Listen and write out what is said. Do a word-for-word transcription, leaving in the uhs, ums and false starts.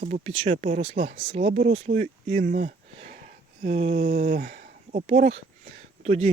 Або підщепа росла слаборослою і на е, опорах, тоді.